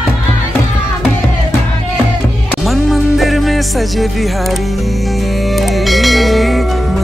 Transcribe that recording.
मन मंदिर में सजे बिहारी।